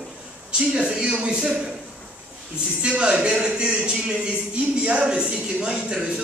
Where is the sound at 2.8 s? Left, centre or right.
Centre.